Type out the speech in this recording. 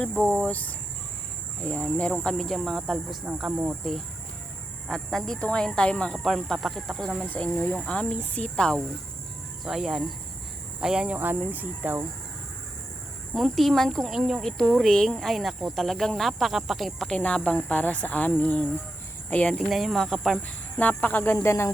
Talbos. Ayan, meron kami diyang mga talbos ng kamote. At nandito ngayon tayo, mga kaparm, papakita ko naman sa inyo yung aming sitaw. So ayan, ayan yung aming sitaw. Munti man kung inyong ituring, ay nako, talagang napakapakinabang para sa amin. Ayan, tingnan niyo, mga kaparm, napakaganda ng